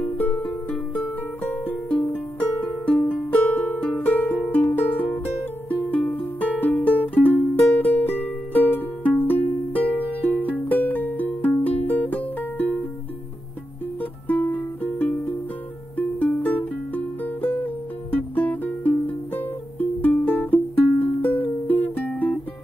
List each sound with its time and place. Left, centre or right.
0.2 s music: left
14.2 s music: left